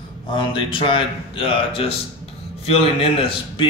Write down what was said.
They tried just filling in this big